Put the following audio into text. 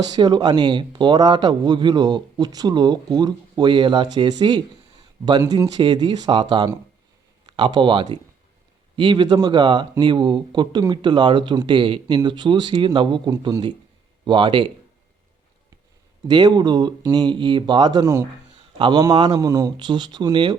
సమస్యలు అనే పోరాట ఊబిలో ఉచ్చులో కూరుకుపోయేలా చేసి బంధించేది సాతాను, అపవాది. ఈ విధముగా నీవు కొట్టుమిట్టులాడుతుంటే నిన్ను చూసి నవ్వుకుంటుంది వాడే. దేవుడు నీ ఈ బాధను, అవమానమును చూస్తూనే.